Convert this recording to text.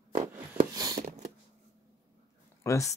Let's